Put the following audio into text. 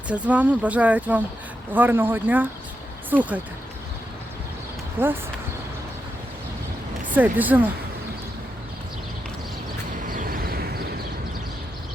З вами, бажають вам гарного дня. Слухайте. Клас. Все, біжимо.